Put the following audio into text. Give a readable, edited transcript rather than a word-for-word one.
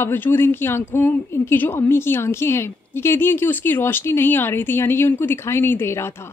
बावजूद इनकी जो अम्मी की आंखें हैं, ये कहती हैं कि उसकी रोशनी नहीं आ रही थी, यानी कि उनको दिखाई नहीं दे रहा था।